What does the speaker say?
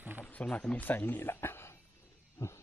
นะครับ ส่วนมากก็มีไซส์นี่แหละ